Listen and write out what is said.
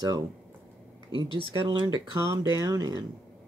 So you just got to learn to calm down and